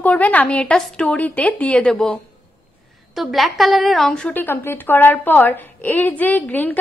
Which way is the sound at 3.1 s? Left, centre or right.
Centre.